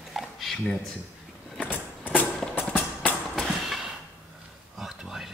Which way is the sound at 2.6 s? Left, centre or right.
Left.